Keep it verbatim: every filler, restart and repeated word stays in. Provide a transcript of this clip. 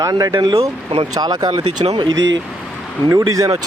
Grand ఐటెన్లు మనం చాలా కార్లు తెచ్చినాం. ఇది న్యూ డిజైన్ వచ్చింది.